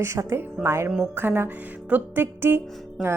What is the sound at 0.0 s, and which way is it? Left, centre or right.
A woman's voice, right.